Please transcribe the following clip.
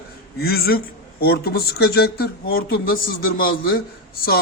Yüzük hortumu sıkacaktır. Hortum da sızdırmazlığı sağ.